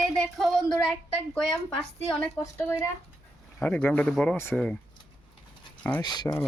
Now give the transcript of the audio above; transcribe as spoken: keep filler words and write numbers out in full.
এই দেখো বন্ধুরা, একটা গয়াম পাচ্ছি অনেক কষ্ট কইরা। আরে গ্রামটাতে বড় আছে। আচ্ছা।